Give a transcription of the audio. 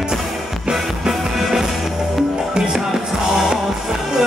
ที่ฉันชอบ